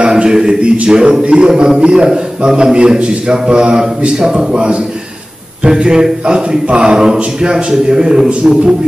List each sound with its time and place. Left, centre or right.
0.0 s a man's voice: right